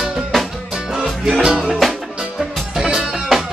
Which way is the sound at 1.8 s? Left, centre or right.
Centre.